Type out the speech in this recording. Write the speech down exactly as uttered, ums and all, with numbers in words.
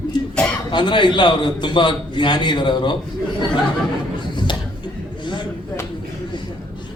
ಅಂದ್ರೆ ಇಲ್ಲ, ಅವರು ತುಂಬಾ ಜ್ಞಾನಿ ಇದಾರೆ ಅವರು.